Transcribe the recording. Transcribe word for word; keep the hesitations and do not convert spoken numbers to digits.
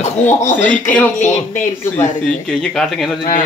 சீக்கிரம் என்ன இருக்கு பாருங்க. சீக்கிரம் இங்கே காட்டுங்க, என்ன வச்சிருக்கீங்க?